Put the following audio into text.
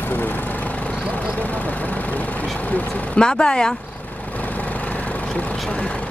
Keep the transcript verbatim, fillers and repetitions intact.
מה הבעיה?